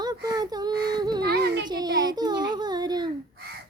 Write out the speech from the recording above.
പദം ചേതോഹരം.